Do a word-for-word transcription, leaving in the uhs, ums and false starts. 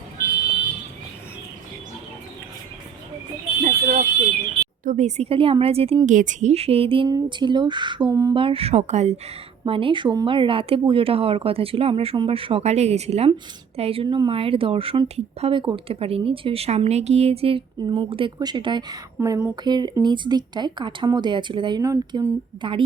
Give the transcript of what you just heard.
তো বেসিক্যালি আমরা যেদিন গেছি সেই দিন ছিল সোমবার সকাল, মানে সোমবার রাতে পুজোটা হওয়ার কথা ছিল, আমরা সোমবার সকালে গেছিলাম, তাই জন্য মায়ের দর্শন ঠিকভাবে করতে পারিনি। যে সামনে গিয়ে যে মুখ দেখবো সেটায় মানে মুখের নিচ দিকটায় কাঠামো দেওয়া ছিল, তাই জন্য কেউ দাঁড়িয়ে।